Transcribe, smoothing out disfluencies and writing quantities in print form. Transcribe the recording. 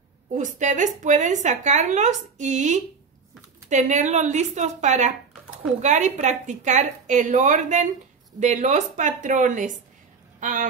Ustedes pueden sacarlos y tenerlos listos para jugar y practicar el orden de los patrones.